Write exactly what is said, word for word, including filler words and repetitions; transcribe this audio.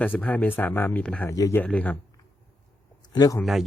แต่ สิบห้า เมษามามีปัญหาเยอะแยะเลยครับ เรื่องของนาย